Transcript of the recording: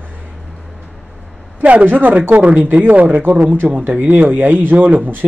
Claro, yo no recorro el interior, recorro mucho Montevideo y ahí yo los museos.